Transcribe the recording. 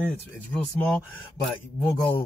It's real small, but we'll go.